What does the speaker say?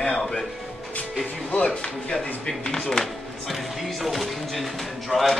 Now, but if you look, we've got these big diesel, it's like a diesel engine and drive.